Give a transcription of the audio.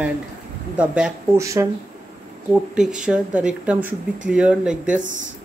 And the back portion, coat texture, the rectum should be clear like this.